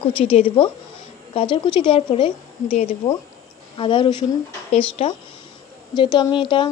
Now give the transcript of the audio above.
কুচি দিয়ে দেবো। গাজর কুচি দেওয়ার পরে দিয়ে দেবো আদা রসুন পেস্টটা। যেহেতু আমি এটা